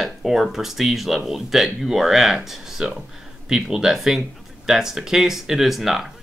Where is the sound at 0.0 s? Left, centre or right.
Centre.